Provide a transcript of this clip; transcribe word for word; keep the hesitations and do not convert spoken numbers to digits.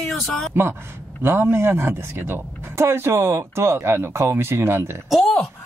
ン屋さん？まあ、ラーメン屋なんですけど、大将とは、あの、顔見知りなんで。お。